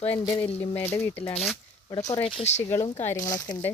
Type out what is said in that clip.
ഇപ്പോൾ എന്റെ വല്യമ്മയുടെ വീട്ടിലാണ്. ഇവിടെ കുറേ കൃഷികളും കാര്യങ്ങളൊക്കെ ഉണ്ട്.